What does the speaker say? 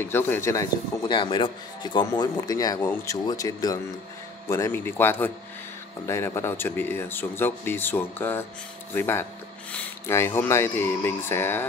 Đỉnh dốc thôi ở trên này chứ không có nhà mấy đâu, chỉ có mỗi một cái nhà của ông chú ở trên đường vừa nãy mình đi qua thôi. Còn đây là bắt đầu chuẩn bị xuống dốc đi xuống dưới bản. Ngày hôm nay thì mình sẽ